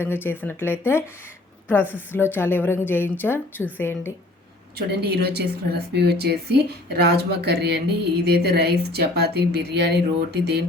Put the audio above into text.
చేసినట్లయితే ప్రాసెస్లో చాలా వివరంగా చేయించా, చూసేయండి. చూడండి, ఈరోజు చేసిన రెసిపీ వచ్చేసి రాజ్మా కర్రీ అండి. ఇదైతే రైస్, చపాతీ, బిర్యానీ, రోటీ దేంట్లో.